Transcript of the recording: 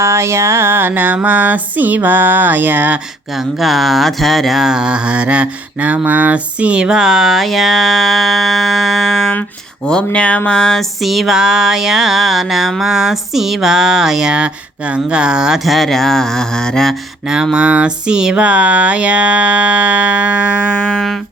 నమః శివాయ గంగాధరా హర నమః శివాయ. ఓం నమః శివాయ నమః శివాయ గంగాధరా హర నమః శివాయ.